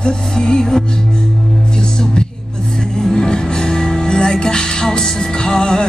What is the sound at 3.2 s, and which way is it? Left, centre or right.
Music, centre.